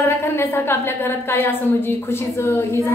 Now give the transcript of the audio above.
करण्यासारखं आपल्या घरात काय असं म्हणजे खुशीचं ही.